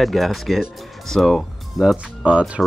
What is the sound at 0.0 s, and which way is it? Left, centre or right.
Speech, centre.